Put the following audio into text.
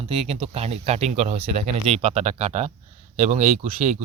থেকে কিন্তু কাটিং করা হয়েছে। দেখেন এই যে এই পাতাটা কাটা এবং এই কুশি।